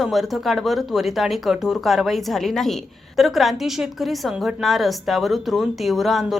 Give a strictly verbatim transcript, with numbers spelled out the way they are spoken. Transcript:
समर्थकांवर त्वरित आणि कठोर कारवाई झाली नाही तर क्रांती शेतकरी संघटना रस्त्यावर उतरून तीव्र आंदोलन.